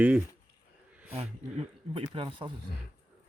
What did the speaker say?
아, 이파리 하나 싸서.